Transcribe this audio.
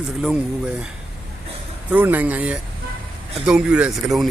စကားလုံးကိုပဲသူတို့နိုင်ငံရဲ့အသုံးပြုတဲ့စကားလုံး။